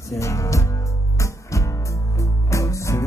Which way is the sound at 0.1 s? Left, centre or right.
Left.